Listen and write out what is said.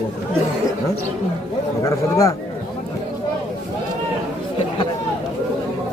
হ্যাঁ, 1100 দিবা।